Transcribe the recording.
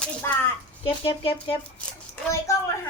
10 บาท เก็บ เก็บ เก็บ เก็บ เงยกล้องมาหา